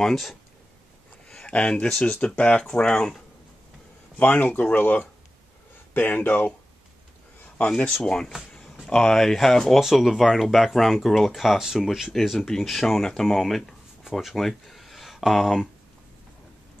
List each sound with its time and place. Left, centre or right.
0.0 s speech: centre
1.3 s a sound: left
1.9 s speech: centre
4.2 s speech: left
7.6 s speech: centre
9.8 s speech: centre
12.4 s speech: centre